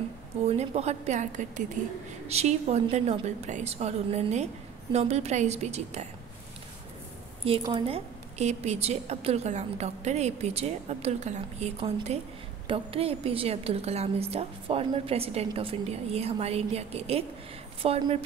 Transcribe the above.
वो उन्हें बहुत प्यार करती थी। She won the Nobel Prize, और उन्होंने नोबेल प्राइज़ भी जीता है। ये कौन है? APJ Abdul Kalam, doctor APJ Abdul Kalam. ये कौन थे? Doctor APJ Abdul Kalam is the former president of India. ये हमारे इंडिया के एक फॉर्मर।